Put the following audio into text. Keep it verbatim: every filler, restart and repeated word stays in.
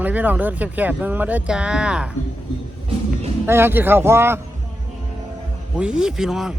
เลยพี่น้องเดินแคบๆนึงมาได้อจ้า ได้ยังกินข้าวพอ อุ้ยพี่น้อง